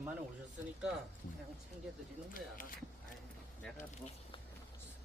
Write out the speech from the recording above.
만에 오셨으니까 그냥 챙겨드리는 거야. 아이, 내가 뭐.